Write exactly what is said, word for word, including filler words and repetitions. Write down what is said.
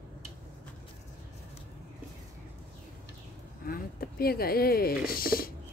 Mantep ya guys.